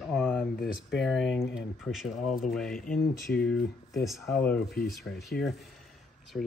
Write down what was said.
On this bearing and push it all the way into this hollow piece right here. So we're